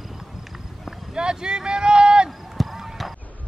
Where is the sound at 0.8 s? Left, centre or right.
Centre.